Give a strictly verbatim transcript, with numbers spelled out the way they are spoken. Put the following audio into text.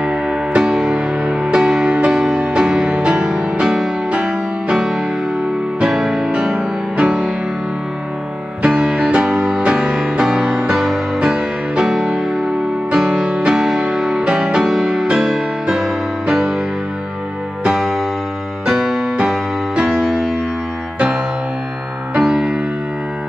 (no speech)